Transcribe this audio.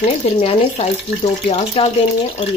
दरमियाने size की 2 प्याज डाल देनी है और।